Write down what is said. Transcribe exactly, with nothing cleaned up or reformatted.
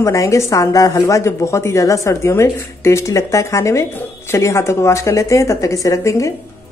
बनाएंगे शानदार हलवा जो बहुत ही ज़्यादा सर्दियों में टेस्टी लगता है खाने में। चलिए हाथों को वॉश कर लेते हैं, तब तक इसे रख देंगे।